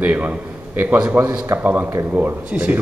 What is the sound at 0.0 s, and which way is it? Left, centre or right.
A man's voice, right.